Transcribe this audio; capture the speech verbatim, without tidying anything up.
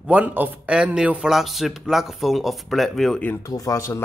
One of annual flagship phone of Blackview in two thousand.